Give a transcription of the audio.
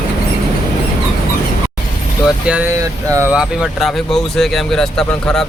તો અત્યારે વાપીમાં ટ્રાફિક બહુ છે, કેમ કે રસ્તા પણ ખરાબ.